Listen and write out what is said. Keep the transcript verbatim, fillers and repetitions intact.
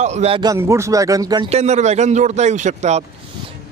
Wagon, goods wagon, container wagon जोडता येऊ शकतात.